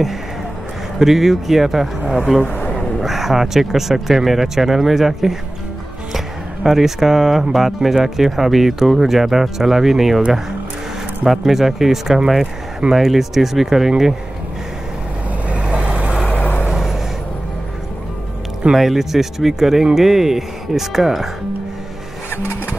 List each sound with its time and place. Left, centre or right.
0.9 s speech: centre
2.4 s speech: left
3.0 s speech: centre
11.2 s speech: centre
15.4 s vehicle: right
16.1 s vehicle: left
16.7 s vehicle: centre
18.7 s speech: centre
22.3 s vehicle: left